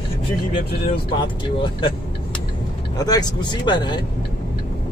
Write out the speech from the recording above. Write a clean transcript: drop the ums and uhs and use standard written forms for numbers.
Všichni mě přijedou zpátky, vole. A tak zkusíme, ne?